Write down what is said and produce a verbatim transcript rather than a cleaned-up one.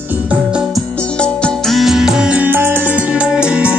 (no speech)